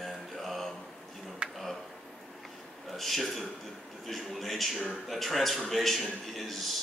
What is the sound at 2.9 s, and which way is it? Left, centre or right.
A man's voice, centre.